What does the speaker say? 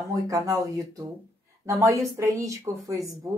Мой канал YouTube, на мою страничку в Facebook.